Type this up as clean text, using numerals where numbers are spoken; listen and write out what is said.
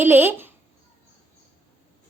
ಮೇಲೆ.